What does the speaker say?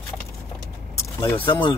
Like if someone's